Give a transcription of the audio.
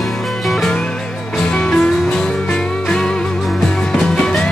(no speech)